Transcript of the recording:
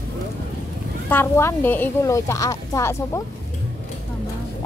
Karuan dek iku lho, cak sapa?